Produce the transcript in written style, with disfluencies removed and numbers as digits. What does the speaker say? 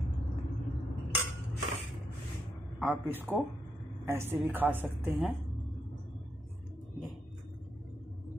आप इसको ऐसे भी खा सकते हैं। ये।